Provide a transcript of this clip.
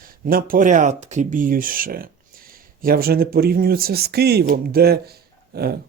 На порядки більше. Я вже не порівнюю це з Києвом, де